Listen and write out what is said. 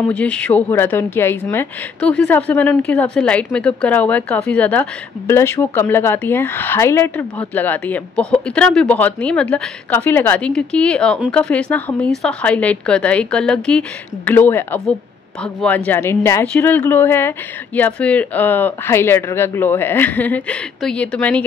मुझे शो हो रहा था उनकी आईज़ में, तो उस हिसाब से मैंने उनके हिसाब से लाइट मेकअप करा हुआ है। काफ़ी ज़्यादा ब्लश वो कम लगाती हैं, हाइलाइटर बहुत लगाती हैं, बहुत इतना भी बहुत नहीं, मतलब काफ़ी लगाती हैं, क्योंकि उनका फेस ना हमेशा हाईलाइट करता है, एक अलग ही ग्लो है। अब वो भगवान जाने नेचुरल ग्लो है या फिर हाइलाइटर का ग्लो है तो ये तो मैं नहीं।